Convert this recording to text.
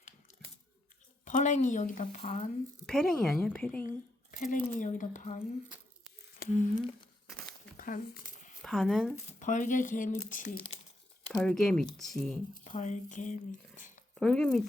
퍼랭이 여기다 반. 페랭이 아니야, 페랭이. 페랭이 여기다 반. 반. 반은 벌개 개미치. 벌개미치. 벌개미치. 벌개미치.